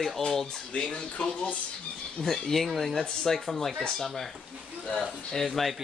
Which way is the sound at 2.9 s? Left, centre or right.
Centre.